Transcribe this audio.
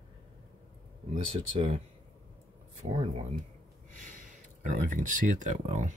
Unless it's a foreign one. I don't know if you can see it that well.